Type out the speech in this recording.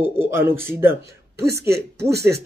en Occident. Puisque pour ces